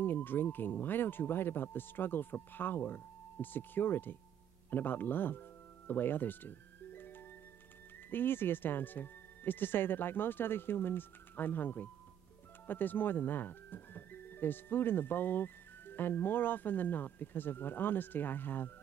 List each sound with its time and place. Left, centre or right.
0.0 s speech: left
4.6 s music: left
8.1 s speech: left